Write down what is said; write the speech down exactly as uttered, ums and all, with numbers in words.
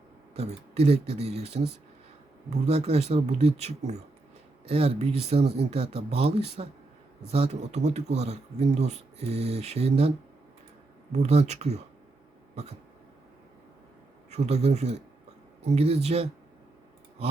Tabi dil ekle diyeceksiniz. Burada arkadaşlar bu dil çıkmıyor. Eğer bilgisayarınız internete bağlıysa zaten otomatik olarak Windows e, şeyinden buradan çıkıyor. Bakın. Şurada görmüş İngilizce.